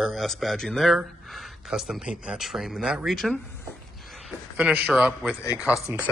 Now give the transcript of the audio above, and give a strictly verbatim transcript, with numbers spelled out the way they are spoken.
R S badging there, custom paint match frame in that region. Finished her up with a custom set.